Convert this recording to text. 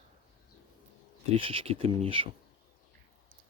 Трішечки темнішу.